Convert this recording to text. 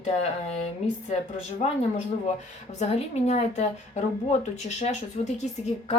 Місце проживання, можливо, взагалі міняєте роботу чи ще щось. От якісь такі.